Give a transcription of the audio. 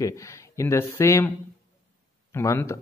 Okay, in the same month.